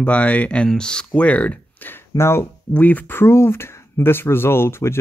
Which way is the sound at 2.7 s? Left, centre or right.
Left.